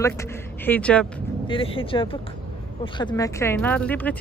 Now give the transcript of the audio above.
لك حجاب، ديري حجابك والخدمة كاينه اللي بغيتي.